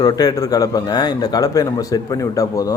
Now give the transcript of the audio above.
Rotator கலப்பைங்க. இந்த கலப்பையை நம்ம set பண்ணி விட்டால் போதும்.